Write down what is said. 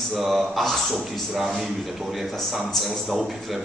ახსოვთ ის რა მივიღეთ 2003 წელს დაუფიქრებლად.